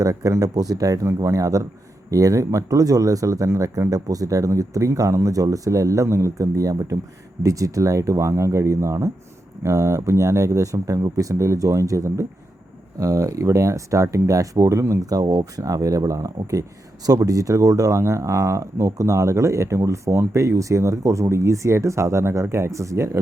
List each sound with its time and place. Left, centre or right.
0.0 s speech: right